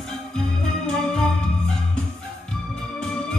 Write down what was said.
(no speech)